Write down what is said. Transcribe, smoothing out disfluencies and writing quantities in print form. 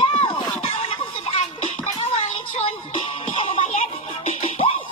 Taon akong sudaan. Tanawa ang lechon. Di ka mo bayad.